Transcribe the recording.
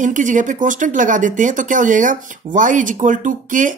इनकी जगह पे कांस्टेंट लगा देते हैं तो क्या हो जाएगा, y is equal to k।